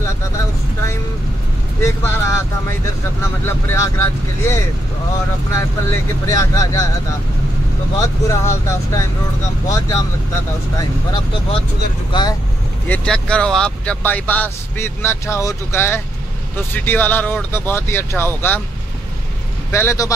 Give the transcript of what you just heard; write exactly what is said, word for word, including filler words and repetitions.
आता था उस टाइम। एक बार आया था मैं इधर से अपना मतलब प्रयागराज के लिए, और अपना एप्पल लेके प्रयागराज आया था, तो बहुत बुरा हाल था उस टाइम रोड का, बहुत जाम लगता था उस टाइम पर। अब तो बहुत सुधर चुका है। ये चेक करो आप, जब बाईपास भी इतना अच्छा हो चुका है तो सिटी वाला रोड तो बहुत ही अच्छा होगा। पहले तो।